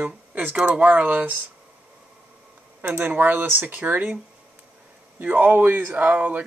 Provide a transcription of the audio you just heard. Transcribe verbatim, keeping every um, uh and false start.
Is go to wireless and then wireless security. You always, oh, look.